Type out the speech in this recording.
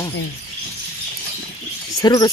네. 세로로.